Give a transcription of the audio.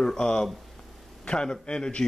Kind of energy.